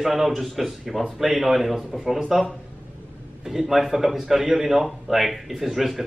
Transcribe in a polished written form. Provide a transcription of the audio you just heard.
Right now, just because he wants to play, you know, and he wants to perform and stuff, he might fuck up his career, you know. Like, if his risk.